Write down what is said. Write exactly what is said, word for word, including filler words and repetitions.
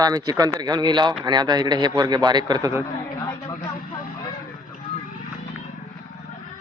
आम्ही चिकन तर घेऊन गेलो आणि आता इकडे हे पोरगे बारीक करत होतो.